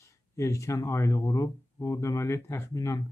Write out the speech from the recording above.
Erkən aylıq olub. Bu deməli təxminən.